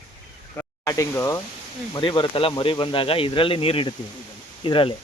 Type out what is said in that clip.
Starting ಮರಿ ಬರುತ್ತಲ್ಲ, ಮರಿ ಬಂದಾಗ ಇದರಲ್ಲಿ ನೀರು ಇಡ್ತೀವಿ ಇದರಲ್ಲಿ.